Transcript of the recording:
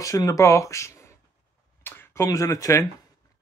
What's in the box? Comes in a tin.